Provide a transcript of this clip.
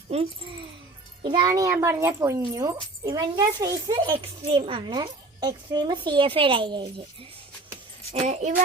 ഇതാണ് ഞാൻ പറഞ്ഞ പൊന്നു. ഇവന്റെ ഫേസ് എക്സ്ട്രീം ആണ്. Extreme CFA lineage. ഇവ.